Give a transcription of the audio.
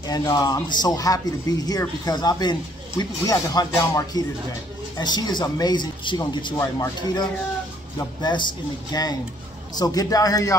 And I'm just so happy to be here because we had to hunt down Markita today. And she is amazing. She gonna get you right. Markita, the best in the game. So get down here, y'all.